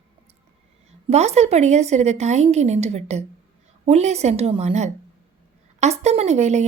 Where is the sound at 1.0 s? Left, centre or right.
Right.